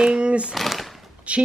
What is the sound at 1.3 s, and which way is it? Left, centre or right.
Speech, right.